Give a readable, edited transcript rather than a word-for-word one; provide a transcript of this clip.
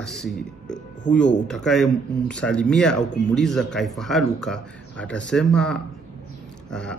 Basi huyo utakayemsalimia au kumuuliza kaifa haluka atasema.